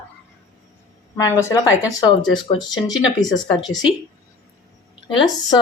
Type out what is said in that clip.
Mango syrup I can serve చేసుకోవచ్చు. చిన్న చిన్న పీసెస్ కట్ చేసి ఇలా సర్వ్.